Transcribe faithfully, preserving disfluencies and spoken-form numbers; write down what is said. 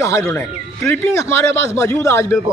कहा इन्होंने, क्लिपिंग हमारे पास मौजूद है आज बिल्कुल।